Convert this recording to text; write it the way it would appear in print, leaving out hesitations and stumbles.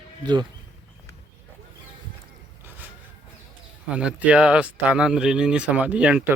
જો, અને ત્યાં સ્થાનાંતરીની સમાધિ એન્ટર.